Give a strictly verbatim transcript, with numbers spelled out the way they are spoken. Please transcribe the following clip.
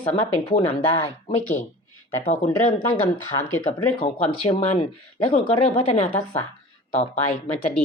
สามารถเป็นผู้นำได้ ไม่เก่ง แต่พอคุณเริ่มตั้งคำถามเกี่ยวกับเรื่องของความเชื่อมั่น และคุณก็เริ่มพัฒนาทักษะ ต่อไปมันจะดี